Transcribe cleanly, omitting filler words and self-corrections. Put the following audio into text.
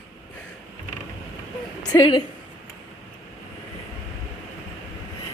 చూడు.